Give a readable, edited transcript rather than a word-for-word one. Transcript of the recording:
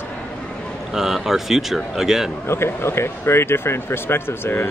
Our future, again. Okay. Very different perspectives there.